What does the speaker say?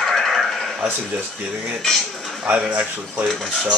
I suggest getting it. I haven't actually played it myself.